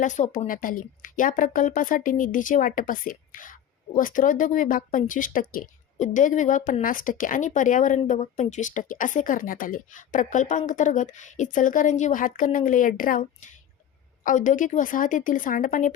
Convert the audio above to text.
सोपवण्यात आली. या प्रकल्पासाठी निधीचे वाटप असे: वस्त्रोद्योग विभाग 25%, उद्योग विभाग 50% आणि पर्यावरण विभाग 25% असे करण्यात आले. प्रकल्पांतर्गत इचलकरंजी व हातकणंगले, यड्राव औद्योगिक वसाहतीतील सांडपाणी.